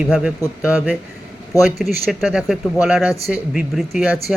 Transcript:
এইভাবে পড়তে হবে। 35-এরটা দেখো একটু বলার আছে, বিবৃতি আছে।